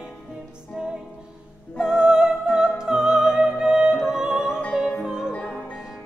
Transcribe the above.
Him stay. Line up tight.